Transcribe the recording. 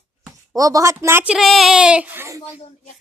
वो बहुत नाच रहे.